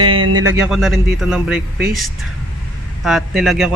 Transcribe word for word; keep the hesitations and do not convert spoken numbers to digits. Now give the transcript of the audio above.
And nilagyan ko na rin dito ng brake paste at nilagyan ko.